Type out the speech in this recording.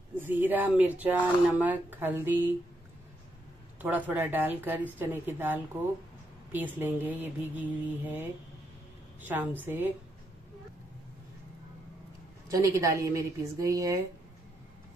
ज़ीरा, मिर्चा, नमक, हल्दी थोड़ा थोड़ा डालकर इस चने की दाल को पीस लेंगे। ये भीगी हुई है शाम से। चने की दाल ये मेरी पीस गई है।